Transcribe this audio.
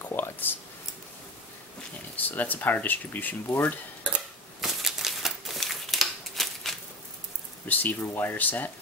Quads. Okay, so that's a power distribution board. Receiver wire set.